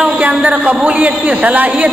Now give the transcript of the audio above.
के अंदर कबूलियत की सलाहियत।